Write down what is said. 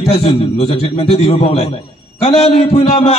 Tazun lu ze treatment tew dibe bau lei. Kane anui puiname